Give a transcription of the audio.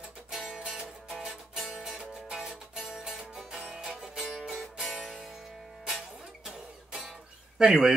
Anyway,